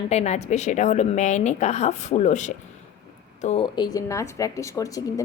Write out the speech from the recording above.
গানটায় নাচবে সেটা হলো ম্যায়নে কাহা ফুলো সে। তো এই যে নাচ প্র্যাকটিস করছে কিন্তু।